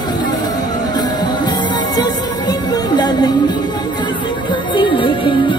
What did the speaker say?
就算一杯難寧願。